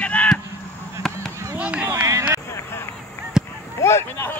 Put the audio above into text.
What?